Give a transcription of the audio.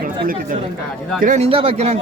ಕಿರಣ್, ಹಿಂದೆ ಬಾ ಕಿರಣ್.